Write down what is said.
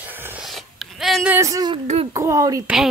And this is a good quality paint.